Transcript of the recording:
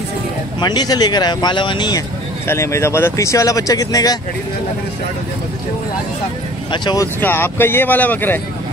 मंडी से लेकर आए, पाला हुआ नहीं है। चलें भाई ज़बरदस्त। पीछे वाला बच्चा कितने का है? अच्छा वो उसका आपका ये वाला बकरा है।